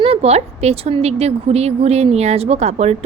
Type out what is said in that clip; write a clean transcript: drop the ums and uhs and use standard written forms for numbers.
পর পেছন দিক দিয়ে ঘুরিয়ে ঘুরিয়ে নিয়ে আসবো কাপড়ের।